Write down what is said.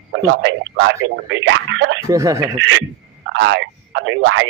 Mình có tiền là chân mình bị cắt. À, anh bị hoài.